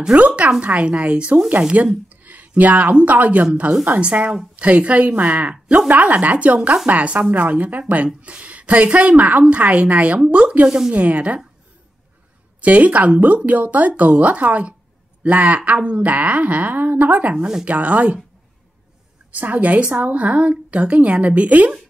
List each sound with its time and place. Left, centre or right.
0.1 s a woman's voice: right
4.0 s a woman's voice: right
12.5 s a woman's voice: right
19.3 s a woman's voice: right